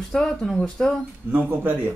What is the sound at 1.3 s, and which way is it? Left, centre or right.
Speech, right.